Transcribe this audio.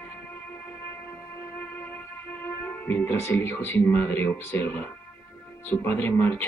Mientras el hijo sin madre observa, su padre marcha.